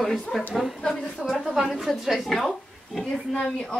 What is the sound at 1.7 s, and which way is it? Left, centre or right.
A woman's voice, centre.